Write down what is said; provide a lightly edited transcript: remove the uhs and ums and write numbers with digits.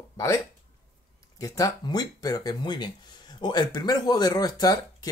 ¿Vale? Que está muy, pero que muy bien. El primer juego de Rockstar.